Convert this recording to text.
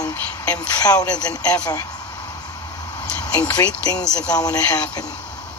And prouder than ever. And great things are going to happen.